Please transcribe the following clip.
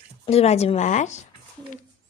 Zümracığım ver.